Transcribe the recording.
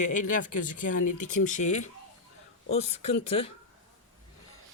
Elyaf gözüküyor hani dikim şeyi. O sıkıntı.